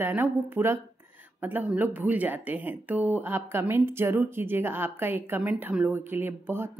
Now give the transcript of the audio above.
है ना, वो पूरा मतलब हम लोग भूल जाते हैं। तो आप कमेंट ज़रूर कीजिएगा, आपका एक कमेंट हम लोगों के लिए बहुत।